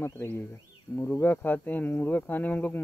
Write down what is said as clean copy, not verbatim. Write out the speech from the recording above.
मत रहिएगा। मुर्गा खाते हैं, मुर्गा खाने में हम लोग।